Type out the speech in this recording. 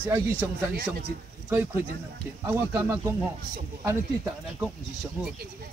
是爱去上山上进，阁去开一两间。啊，我感觉讲吼，按呢对逐个来讲，毋是上好。